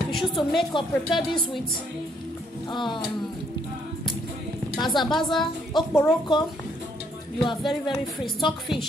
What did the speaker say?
If you choose to make or prepare this with baza baza, okporoko, you are very, very free. Stockfish.